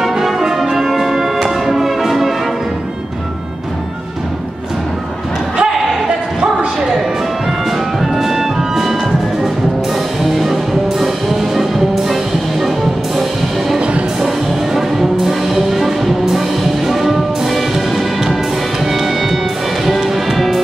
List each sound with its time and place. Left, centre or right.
0.0 s music: centre
5.6 s a sound: right
8.0 s music: centre
10.3 s music: centre
14.2 s music: centre